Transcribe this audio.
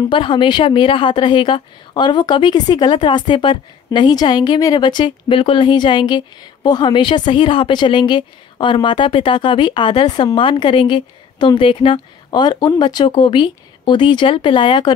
उन पर हमेशा मेरा हाथ रहेगा और वो कभी किसी गलत रास्ते पर नहीं जाएंगे मेरे बच्चे, बिल्कुल नहीं जाएंगे। वो हमेशा सही राह पे चलेंगे और माता पिता का भी आदर सम्मान करेंगे, तुम देखना। और उन बच्चों को भी उदी जल पिलाया करो।